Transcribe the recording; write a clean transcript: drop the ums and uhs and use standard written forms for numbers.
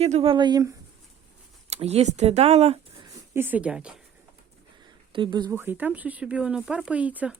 Кидувала їм, їсти дала і сидять. Той безвухий там щось собі воно парпається.